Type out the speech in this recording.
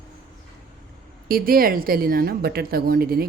ಇದೇ ಅಳತೆಯಲ್ಲಿ ನಾನು ಬಟರ್ ತಗೊಂಡಿದ್ದೀನಿ.